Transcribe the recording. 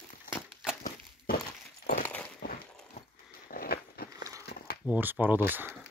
Орыс породасы.